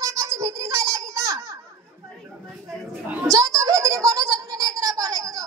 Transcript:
कहै भितरी जाय लागी त जो तो भितरी, कोनो जरूरी नहीं तोरा पढ़े के, जो।